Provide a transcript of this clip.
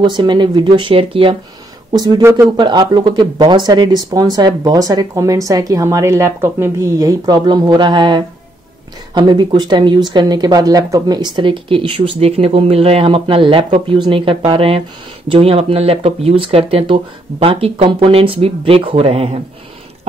से मैंने video share किया। उस वीडियो के ऊपर आप लोगों के बहुत सारे रिस्पॉन्स आए, बहुत सारे कमेंट्स आए कि हमारे लैपटॉप में भी यही प्रॉब्लम हो रहा है, हमें भी कुछ टाइम यूज़ करने के बाद लैपटॉप में इस तरह के इश्यूज देखने को मिल रहे हैं, हम अपना लैपटॉप यूज़ नहीं कर पा रहे हैं, जो ही हम अपना लैपटॉप यूज़ करते हैं तो बाकी कंपोनेंट्स भी ब्रेक हो रहे हैं।